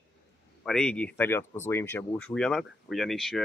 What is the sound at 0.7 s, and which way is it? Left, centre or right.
Speech, centre.